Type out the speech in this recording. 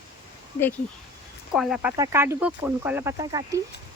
দেখি কলা পাতা কাটবো, কোন কলা পাতা কাটি।